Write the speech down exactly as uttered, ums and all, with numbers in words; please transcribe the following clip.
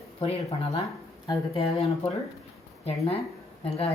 பொரியல் பண்ணலாம். அதுக்கு தேவையான பொருள் எண்ணெய், வெங்காயம்.